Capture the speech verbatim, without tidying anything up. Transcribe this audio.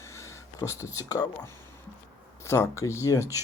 Просто цікаво. Так, є.